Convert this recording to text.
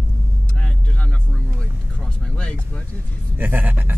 There's not enough room really to cross my legs, but it's.